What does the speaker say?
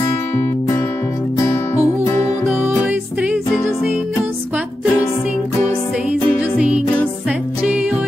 1, 2, 3 índiozinhos, 4, 5, 6 índiozinhos, 7,